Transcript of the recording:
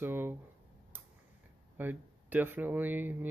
So I definitely